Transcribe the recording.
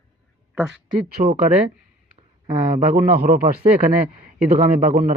তাসদিদ সহকারে বাগুন্না হরফ আসছে, এখানে ঈদগামে বাগুন্নার।